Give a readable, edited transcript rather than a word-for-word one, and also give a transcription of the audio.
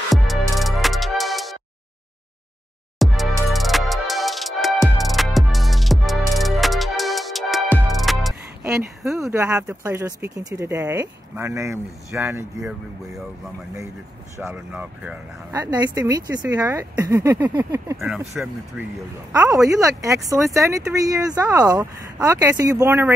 And who do I have the pleasure of speaking to today? My name is Johnny Gary Wells. I'm a native of Charlotte, North Carolina. Nice to meet you, sweetheart. And I'm 73 years old. Oh, well, you look excellent. 73 years old. Okay, so you're born and raised